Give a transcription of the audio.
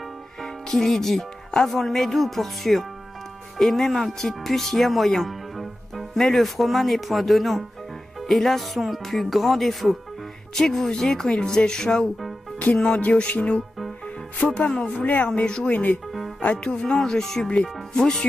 Qui li dit, avant le mai d'août pour sûr. Et même un petite puce y a moyen. Mais le froment n'est point donnant, et là son plus grand défaut. Tché que vous faisiez quand il faisait chaud, qui demandit au chinou. Faut pas m'en vouloir, mes joues aînés. À tout venant, je suis blé. Vous.